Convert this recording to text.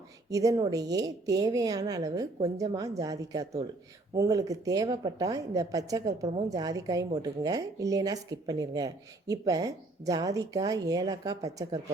இதனுடைய தேவையான அளவு கொஞ்சமாக ஜாதிக்காய் தூள். உங்களுக்கு தேவைப்பட்டால் இந்த பச்சை கற்பூரமும் ஜாதிக்காயும் போட்டுக்கோங்க, இல்லைன்னா ஸ்கிப் பண்ணிடுங்க. இப்போ ஜாதிக்காய், ஏலக்காய், பச்சை கற்பூரம்.